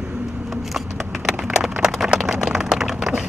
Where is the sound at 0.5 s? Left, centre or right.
Centre.